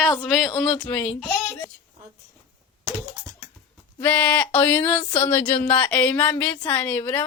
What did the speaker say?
Yazmayı unutmayın. Evet. At. Ve oyunun sonucunda Eymen bir taneyi vuramadı.